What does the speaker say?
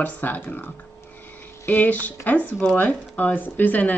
Országnak. És ez volt az üzenet.